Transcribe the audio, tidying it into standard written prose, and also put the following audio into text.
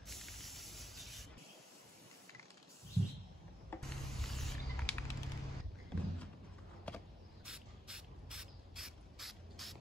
(no speech)